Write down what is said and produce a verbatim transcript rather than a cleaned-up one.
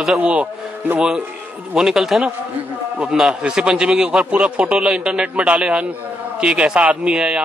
वो वो वो निकलते ना अपना ऋषि पंचमी के ऊपर पूरा फोटो ला इंटरनेट में डाले हन कि एक ऐसा आदमी है यहाँ।